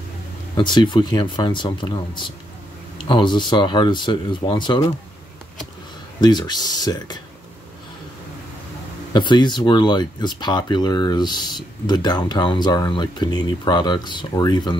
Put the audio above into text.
Let's see if we can't find something else. Oh, is this hard as sit is Juan Soto? These are sick. If these were like as popular as the downtowns are in like Panini products or even